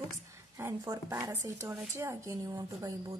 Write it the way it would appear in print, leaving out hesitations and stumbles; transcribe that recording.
Books. And for parasitology, again you want to buy both.